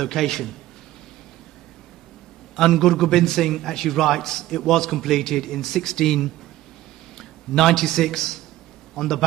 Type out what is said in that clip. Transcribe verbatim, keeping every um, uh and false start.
Location. And Guru Gobind Singh actually writes it was completed in sixteen ninety-six on the